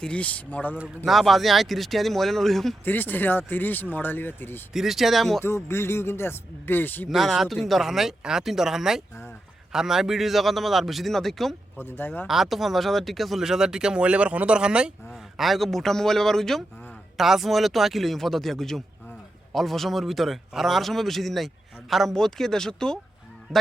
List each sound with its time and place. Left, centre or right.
0.0 s speech: centre
1.0 s speech: centre
2.8 s speech: left
4.7 s speech: centre
5.4 s speech: left
7.1 s speech: centre
11.8 s speech: left
12.3 s speech: centre
15.4 s speech: centre